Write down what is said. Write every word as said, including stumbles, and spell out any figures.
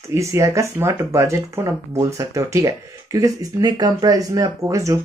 इस ईयर का smart budget phone आप बोल सकते हो, ठीक है, क्योंकि इतने कम प्राइस में आपको जो।